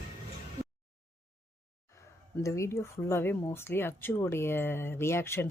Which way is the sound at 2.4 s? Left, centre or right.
Centre.